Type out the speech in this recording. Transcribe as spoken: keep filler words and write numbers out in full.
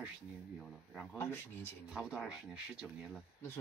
二十年有了，然后二十年前差不多二十年，十九年了。那时。